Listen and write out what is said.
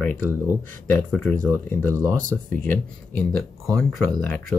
Parietal lobe that would result in the loss of vision in the contralateral.